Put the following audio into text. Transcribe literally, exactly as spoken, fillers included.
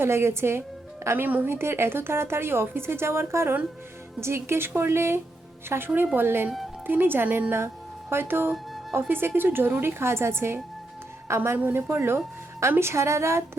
চলে গেছে। আমি মোহিতের এত তাড়াতাড়ি অফিসে যাওয়ার কারণ জিজ্ঞেস করলে শাশুড়ি বললেন তিনি জানেন না, হয়তো অফিসে কিছু জরুরি কাজ আছে। আমার মনে পড়ল আমি সারা রাত।